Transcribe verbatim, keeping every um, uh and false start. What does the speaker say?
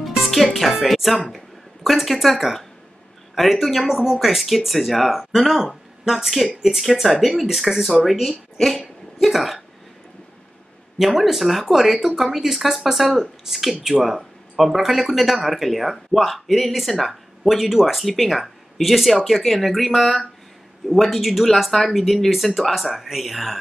Skate Cafe. Zam, bukan sketsa kah? Hari tu nyamuk kamu pakai skate saja. No, no, not skate. It's sketsa. Didn't we discuss this already? Eh, ya kah? Yang mana salah aku hari tu kami discuss pasal skate jua. Oh, barangkali aku nak dengar kali ya. Wah, you didn't listen ah. What you do ah? Sleeping ah? You just say okay, okay and agree ma. What did you do last time? You didn't listen to us ah? Aiya.